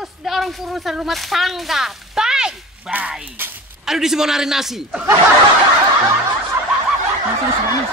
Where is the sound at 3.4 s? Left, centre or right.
Right.